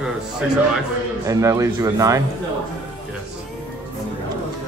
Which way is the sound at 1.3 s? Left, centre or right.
Centre.